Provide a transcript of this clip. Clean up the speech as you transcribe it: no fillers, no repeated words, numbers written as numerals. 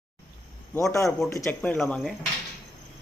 Motor போட்டு check பண்ணிடலாமாங்க.